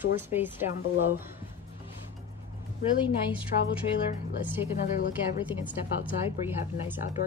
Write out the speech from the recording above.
Store space down below. Really nice travel trailer. Let's take another look at everything and step outside where you have a nice outdoor.